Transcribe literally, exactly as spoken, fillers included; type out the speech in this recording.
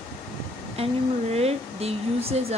Enumerate the uses.